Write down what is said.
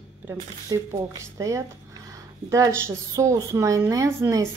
Прям пустые полки стоят. Дальше соус майонезный.